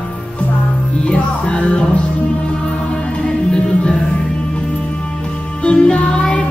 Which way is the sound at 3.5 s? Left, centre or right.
Centre.